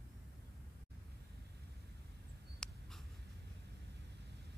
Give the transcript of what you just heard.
(no speech)